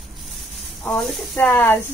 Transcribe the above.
Oh, look at that. This